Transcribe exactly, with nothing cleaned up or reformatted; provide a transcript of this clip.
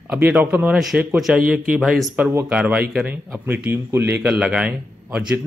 अब ये डॉक्टर नौहेरा शेख को चाहिए कि भाई इस पर वो कार्रवाई करें, अपनी टीम को लेकर लगाएं और जितने।